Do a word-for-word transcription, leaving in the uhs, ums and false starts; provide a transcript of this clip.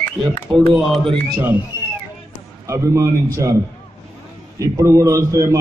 ఎప్పుడూ ఆదరించారు, అభిమానించారు. ఇప్పుడు కూడా వస్తే.